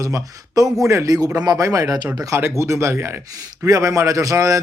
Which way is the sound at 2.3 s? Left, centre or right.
Right.